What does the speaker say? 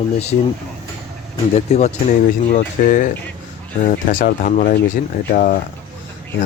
Machine দেখতেই পাচ্ছেন, এই মেশিনগুলো হচ্ছে থেসার ধান মাড়াই মেশিন। এটা।